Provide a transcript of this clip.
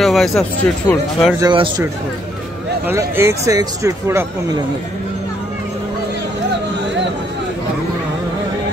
भाई साहब street food, हर जगह स्ट्रीट फूड, मतलब एक से एक स्ट्रीट फूड आपको मिलेंगे।